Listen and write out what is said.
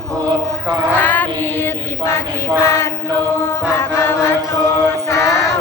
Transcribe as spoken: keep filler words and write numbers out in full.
โฆ สามีจิปฏิปันโนภะคะวะโตสา